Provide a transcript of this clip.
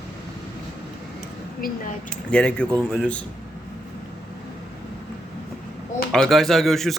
Minnacık. Gerek yok oğlum, ölürsün. Arkadaşlar görüşürüz.